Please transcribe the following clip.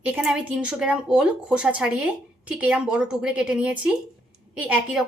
এখানে আমি 300 গ্রাম ওল খোসা ছাড়িয়ে ঠিক এরম বড় টুকরে কেটে নিয়েছি। এই একই রকম।